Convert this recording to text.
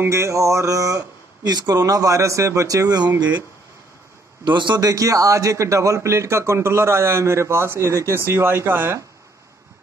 होंगे और इस कोरोना वायरस से बचे हुए होंगे। दोस्तों देखिए, आज एक डबल प्लेट का कंट्रोलर आया है मेरे पास। ये देखिए CY का है।